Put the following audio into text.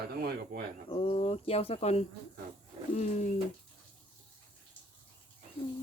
จังหน่อยก็ปล่อยครับ โอ้เกี่ยวซะก่อน ครับ อืม